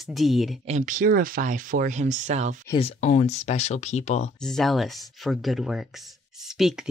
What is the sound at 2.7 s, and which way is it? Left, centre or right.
Speech, left.